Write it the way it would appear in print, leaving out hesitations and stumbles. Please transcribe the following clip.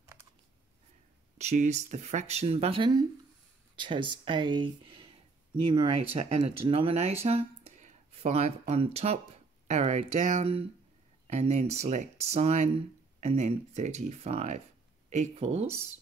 Choose the fraction button, which has a numerator and a denominator, 5 on top, arrow down, and then select sign, and then 35 equals.